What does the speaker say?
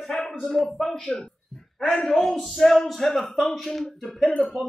Metabolism or function. And all cells have a function dependent upon